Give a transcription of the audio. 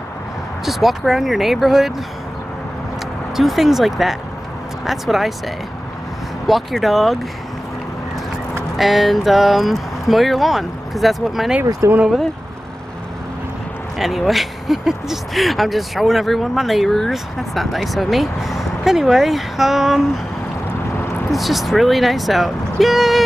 Just walk around your neighborhood. Do things like that. That's what I say. Walk your dog and mow your lawn, because that's what my neighbor's doing over there. Anyway, I'm just showing everyone my neighbors. That's not nice of me. Anyway, it's just really nice out. Yay!